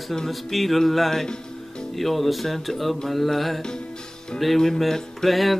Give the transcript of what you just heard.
Than the speed of light, you're the center of my life. From the day we met, plans.